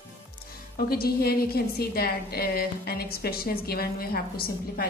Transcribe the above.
Okay, here you can see that an expression is given. We have to simplify.